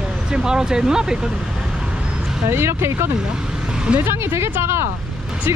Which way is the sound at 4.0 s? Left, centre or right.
Right.